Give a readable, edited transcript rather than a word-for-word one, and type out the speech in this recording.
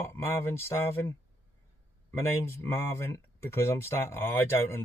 Marvin Starvin? My name's Marvin because I'm starving. I don't understand.